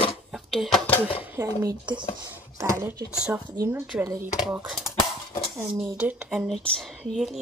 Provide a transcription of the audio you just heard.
After I made this palette, it's of, you know, jewelry box. I made it and it's really